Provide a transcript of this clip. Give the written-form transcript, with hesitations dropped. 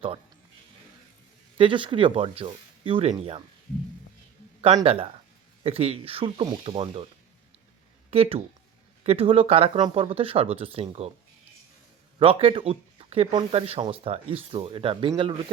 স্তর। তেজস্ক্রিয় বর্জ্য ইউরেনিয়াম। কান্ডালা একটি শুল্কমুক্ত বন্দর। কেটু, কেটু হলো কারাকোরাম পর্বতের সর্বোচ্চ শৃঙ্গ। রকেট উৎক্ষেপণকারী সংস্থা ইসরো, এটা বেঙ্গালুরুতে।